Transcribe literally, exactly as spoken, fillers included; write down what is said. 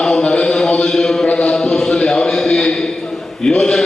ನಾವು ನರೇಂದ್ರ ಮೋದಿಜಿಯವರು ಕಳೆದ ಹತ್ತು ವರ್ಷದಲ್ಲಿ ಯಾವ ರೀತಿ ಯೋಜನೆ.